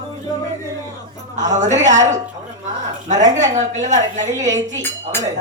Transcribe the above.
ఆ వదిలి గారు మరి రంగు రంగు పిల్లవారికి నలిలు వేయించి.